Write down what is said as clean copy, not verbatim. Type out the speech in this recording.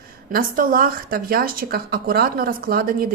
На столах та в ящиках акуратно розкладені.